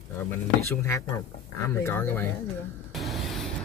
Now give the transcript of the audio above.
Rồi mình đi xuống thác không? À, mình coi các bạn.